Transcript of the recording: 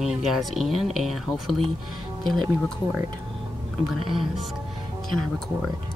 You guys in, and hopefully they let me record. I'm gonna ask, can I record?